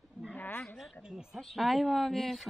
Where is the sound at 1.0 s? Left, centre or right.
Centre.